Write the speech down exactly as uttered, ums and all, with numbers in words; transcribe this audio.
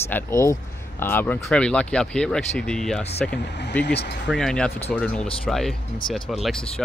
At all. Uh, we're incredibly lucky up here. We're actually the uh, second biggest pre-owned yard for Toyota in all of Australia. You can see our Toyota Lexus show.